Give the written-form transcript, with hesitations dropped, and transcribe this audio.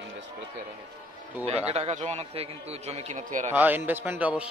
Invest করে থুয়ে রাখে। পুরা। ব্যাংকে টাকা জমানো থেকে কিন্তু জমি কিনে থুয়ে রাখে। হ্যাঁ, ইনভেস্টমেন্ট অবশ্যই।